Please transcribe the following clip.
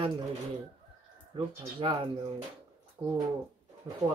Nung ji, rup tha ja nung ku, ho.